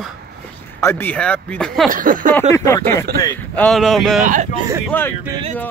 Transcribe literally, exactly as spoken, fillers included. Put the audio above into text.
I'd be happy to participate. I don't know, man. Don't leave me here, man.